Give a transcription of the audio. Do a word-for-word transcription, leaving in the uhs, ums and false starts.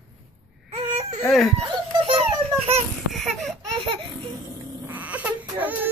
Eh.